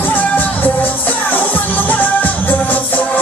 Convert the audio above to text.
Girls, who run the world? Girls.